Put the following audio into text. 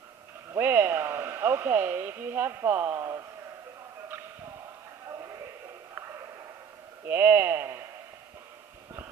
Well, okay, if you have balls. Yeah.